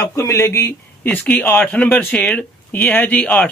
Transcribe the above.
आपको मिलेगी इसकी 8 नंबर शेड, ये है जी 8।